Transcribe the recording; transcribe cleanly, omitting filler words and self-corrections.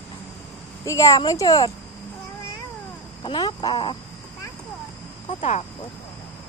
Tiga, meluncur. Kenapa? Takut. Kok takut?